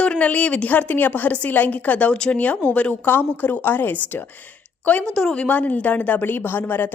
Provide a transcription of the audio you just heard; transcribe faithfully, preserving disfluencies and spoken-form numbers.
ಕೊಯಮತ್ತೂರಿನಲ್ಲಿ ವಿದ್ಯಾರ್ಥಿನಿ ಅಪಹರಿಸಿ ಲೈಂಗಿಕ ದೌರ್ಜನ್ಯ, ಮೂವರು ಕಾಮುಕರು ಅರೆಸ್ಟ್. ಕೊಯಮತ್ತೂರು ವಿಮಾನ ನಿಲ್ದಾಣದ ಬಳಿ ಭಾನುವಾರ.